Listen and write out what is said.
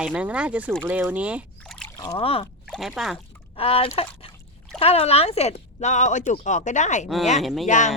มันน่าจะสุกเร็วนี้ อ๋อ ใช่ป่ะ ถ้าเราล้างเสร็จเราเอาจุกออกก็ได้อย่างเงี้ย เห็นไหม ยาง